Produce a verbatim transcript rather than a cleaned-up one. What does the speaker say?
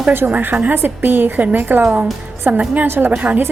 ประชุมอาคาร ห้าสิบ ปี เขื่อนแม่กลอง สำนักงานชลประทานที่